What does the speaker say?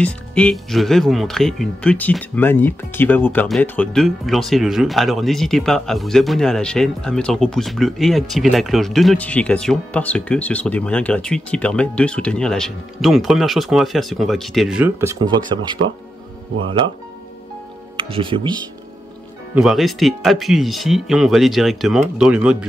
Et je vais vous montrer une petite manip qui va vous permettre de lancer le jeu. Alors n'hésitez pas à vous abonner à la chaîne, à mettre un gros pouce bleu et activer la cloche de notification parce que ce sont des moyens gratuits qui permettent de soutenir la chaîne. Donc première chose qu'on va faire, c'est qu'on va quitter le jeu parce qu'on voit que ça marche pas. Voilà. Je fais oui. On va rester appuyé ici et on va aller directement dans le mode bureau.